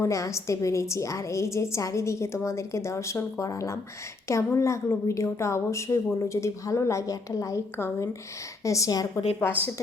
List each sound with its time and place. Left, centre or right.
0.0 s a woman's voice: left